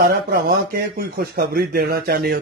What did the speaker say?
سارے بھراواں کے کوئی خوشخبری دینا چاہنے ہو؟